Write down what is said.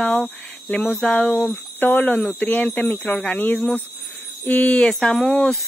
Le hemos dado todos los nutrientes, microorganismos, y estamos